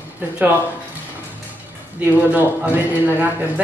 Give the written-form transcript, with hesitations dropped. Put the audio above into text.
Perciò devono avere la gabbia.